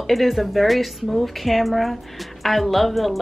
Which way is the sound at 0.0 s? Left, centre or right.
Centre.